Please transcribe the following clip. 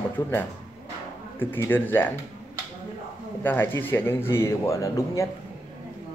Một chút nào, cực kỳ đơn giản. Chúng ta hãy chia sẻ những gì được gọi là đúng nhất.